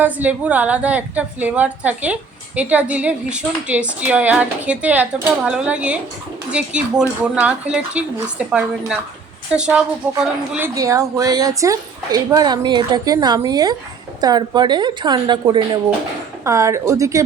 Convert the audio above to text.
লেবুর আলাদা একটা ফ্লেভার থাকে, এটা দিলে ভীষণ টেস্টি হয় আর খেতে এতটা ভালো লাগে যে কি বলবো, না খেলে ঠিক বুঝতে পারবেন না। তো সব উপকরণগুলি দেওয়া হয়ে গেছে। এবার আমি এটাকে নামিয়ে তারপরে ঠান্ডা করে নেব। আর ওদিকে।